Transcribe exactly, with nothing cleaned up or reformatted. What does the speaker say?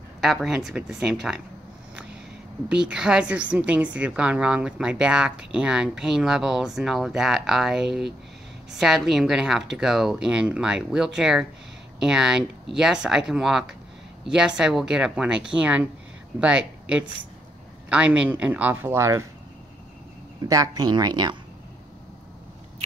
Apprehensive at the same time. Because of some things that have gone wrong with my back and pain levels and all of that, I sadly am gonna have to go in my wheelchair. And yes, I can walk. Yes, I will get up when I can, but it's, I'm in an awful lot of back pain right now.